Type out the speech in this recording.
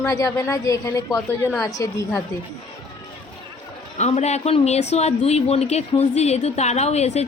যাবে না যে এখানে কতজন আছে দীঘাতে। আমরা এখন মেসো আর দুই বোনকে খুঁজছি, যেহেতু তারাও এসে।